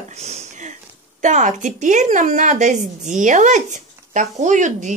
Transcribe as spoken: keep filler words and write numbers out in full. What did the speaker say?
Так, теперь нам надо сделать такую